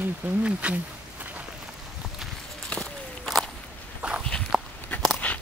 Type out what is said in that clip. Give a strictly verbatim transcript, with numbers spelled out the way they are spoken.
Внуку.